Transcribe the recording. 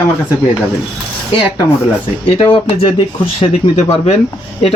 আমার কাছে পেয়ে যাবেন। এই একটা মডেল আছে, এটাও আপনি যেদিক খুশি সেদিক নিতে পারবেন। এটা।